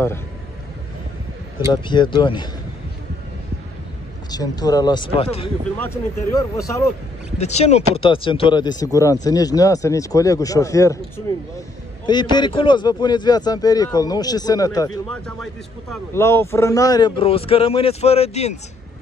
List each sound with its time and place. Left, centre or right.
1.7 s a man's voice: centre
4.3 s a man's voice: centre
5.8 s a man's voice: centre
7.3 s a man's voice: left
12.1 s a man's voice: centre
15.0 s a man's voice: centre; by 18.5 s left